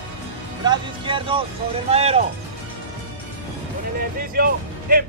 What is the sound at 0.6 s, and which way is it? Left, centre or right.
Speech, centre.